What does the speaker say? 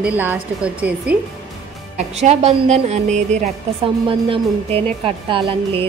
లాస్ట్కి వచ్చేసి రక్షాబంధన్ అనేది రక్త సంబంధం ఉంటేనే కట్టాలని లేదు.